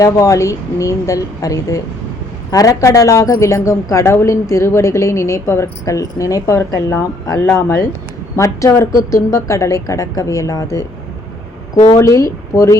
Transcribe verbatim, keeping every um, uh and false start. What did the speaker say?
பிறவாழி நீந்தல் அரிது. அறக்கடலாக விளங்கும் கடவுளின் திருவடிகளை நினைப்பவர்க்கல்லாமல் மற்றவர்க்குத் துன்பக் கடலைக் கடக்கவியலாது. கோளில் பொறி.